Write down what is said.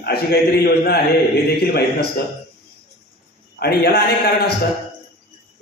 अशी काहीतरी योजना आहे हे देखील माहीत नसतं आणि याला अनेक कारणं असतात.